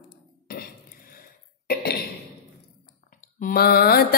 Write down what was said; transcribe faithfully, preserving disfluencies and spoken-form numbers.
మాత.